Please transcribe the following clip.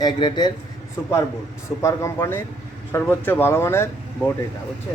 এক রেটের super board, super কোম্পানির সর্বোচ্চ ভালো মানের বোর্ড এটা, বুঝছেন?